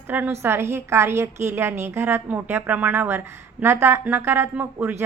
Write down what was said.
शास्त्रानुसार हे कार्य केल्याने घरात मोठ्या प्रमाणावर नकारात्मक ऊर्जा.